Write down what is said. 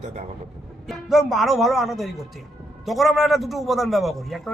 ব্যবহার করতে। ধরুন আরও ভালো আটা তৈরি করতে, তখন আমরা একটা দুটো উপাদান ব্যবহার করি, একটা।